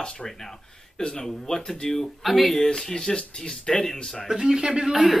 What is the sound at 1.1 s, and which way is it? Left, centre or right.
Speech, centre.